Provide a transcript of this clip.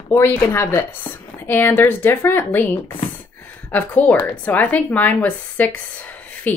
Or you can have this. And there's different lengths of cord. So I think mine was 6 feet.